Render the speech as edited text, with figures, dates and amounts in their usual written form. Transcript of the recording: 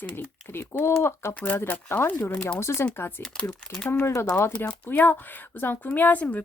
젤리, 그리고 아까 보여드렸던 이런 영수증까지 이렇게 선물로 넣어드렸고요. 우선 구매하신